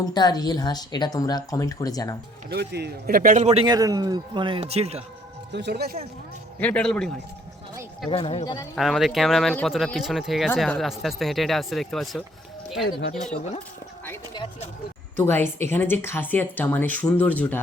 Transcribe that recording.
কোনটা রিয়েল হাঁস, এটা তোমরা কমেন্ট করে জানাও। এটা প্যাডেল বোটিং এর মানে ঝিলটা। তুমি চড়বে? এখানে প্যাডেল বোটিং হয়। আর আমাদের ক্যামেরাম্যান কতটা পিছনে থেকে গেছে, আস্তে আস্তে হেঁটে হেঁটে আসতে দেখতে পাচ্ছ। তো গাইস, এখানে যে খাসিয়াতটা মানে সৌন্দর্যটা।